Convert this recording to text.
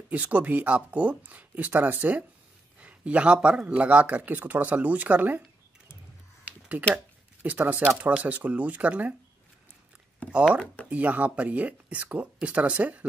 इसको भी आपको इस तरह से यहाँ पर लगा करके इसको थोड़ा सा लूज कर लें, ठीक है। इस तरह से आप थोड़ा सा इसको लूज कर लें और यहाँ पर ये इसको इस तरह से।